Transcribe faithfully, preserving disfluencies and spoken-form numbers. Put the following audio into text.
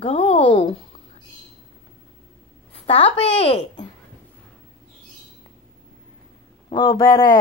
Go. Stop it. Little badass.